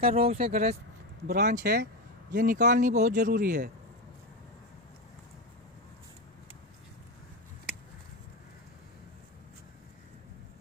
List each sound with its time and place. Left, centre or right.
0.0 s speech: right